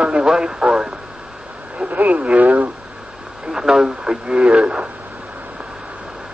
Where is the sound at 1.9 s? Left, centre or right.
Right.